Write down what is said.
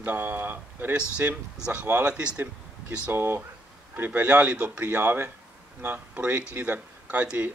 Da res vsem zahvala tistim, ki so pripeljali do prijave na projekt LEADER, kajti.